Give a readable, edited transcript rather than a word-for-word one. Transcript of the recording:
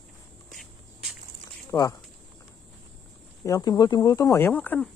Wah, yang timbul-timbul tu mau ya makan.